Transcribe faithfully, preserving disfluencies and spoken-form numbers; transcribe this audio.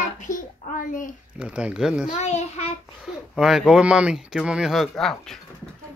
Pee on it. No, thank goodness. Mommy had pee. All right, go with mommy. Give mommy a hug. Ouch.